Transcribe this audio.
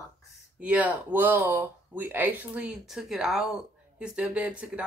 Yeah, well, we actually took it out. His stepdad took it out.